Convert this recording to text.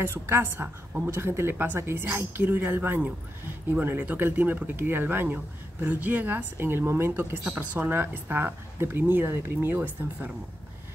De su casa, o mucha gente le pasa que dice, ay, quiero ir al baño, y bueno, le toca el timbre porque quiere ir al baño, pero llegas en el momento que esta persona está deprimida, deprimido o está enfermo.